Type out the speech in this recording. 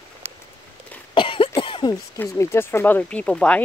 Excuse me, just from other people buying.